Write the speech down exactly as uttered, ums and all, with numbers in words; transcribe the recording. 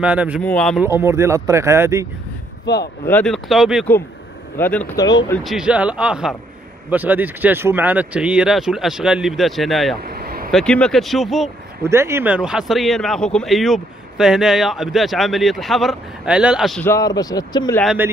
معنا مجموعة من الأمور ديال الطريق هذه. فغادي نقطعوا بكم، غادي نقطعوا الاتجاه الآخر باش غادي تكتشفوا معنا التغييرات والاشغال اللي بدات هنايا. فكما كتشوفوا ودائما وحصريا مع أخوكم أيوب، فهنايا بدات عملية الحفر على الأشجار باش غتم العملية.